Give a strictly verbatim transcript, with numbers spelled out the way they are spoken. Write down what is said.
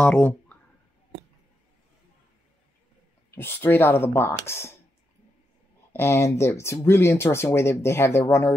Model straight out of the box. And it's a really interesting way they, they have their runners.